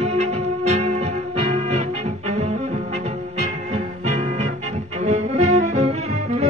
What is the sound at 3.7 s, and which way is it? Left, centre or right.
Music, right.